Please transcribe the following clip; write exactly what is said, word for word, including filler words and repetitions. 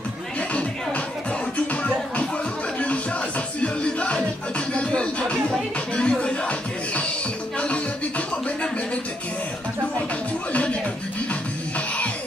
Kwa ujumla, Mfalme Belshaza si alidhani ati ni birika yake. Aliandikiwa mene mene tekel, ndio akajua yeye ni.